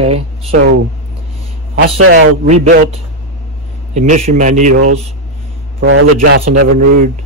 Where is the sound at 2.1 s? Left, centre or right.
Right.